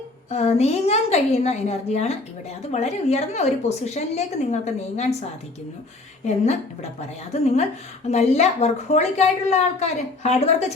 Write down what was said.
നീങ്ങാൻ കഴിയുന്ന എനർജിയാണ് ഇവിടെ. അത് വളരെ ഉയർന്ന ഒരു പൊസിഷനിലേക്ക് നിങ്ങൾക്ക് നീങ്ങാൻ സാധിക്കുന്നു എന്ന് ഇവിടെ പറയാം. അത് നിങ്ങൾ നല്ല വർക്കഹോളിക്കായിട്ടുള്ള ആൾക്കാർ, ഹാർഡ് വർക്ക്.